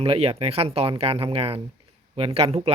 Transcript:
ละเอียดในขั้นตอนการทำงานเหมือนกันทุก